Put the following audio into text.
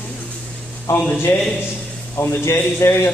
On the jetties area.